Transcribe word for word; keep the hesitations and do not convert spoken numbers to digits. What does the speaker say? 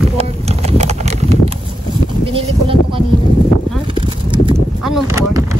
Pork. Binili ko lang to kanina. Ha? Anong pork?